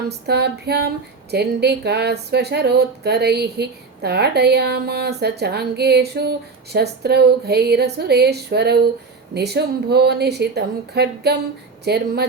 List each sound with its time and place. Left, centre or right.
0.3 s speech: right